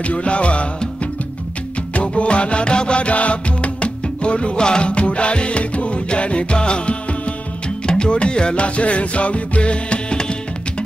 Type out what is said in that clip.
Àjò láwa gbogbo wa ládágbádá kú, Olúwa kò dárí ikú jẹ nìkan. Torí ẹ̀ la ṣe ń sọ wípé.